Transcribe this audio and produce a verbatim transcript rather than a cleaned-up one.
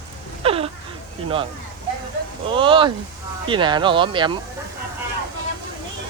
พี่น้อง โอ้ย พี่หนาน้องอ้อมแอม